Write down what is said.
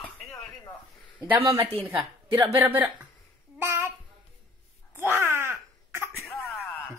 I dam am a tin kha. Ti ro, be ro, be ro.